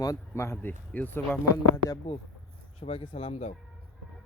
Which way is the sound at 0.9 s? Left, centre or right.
Left.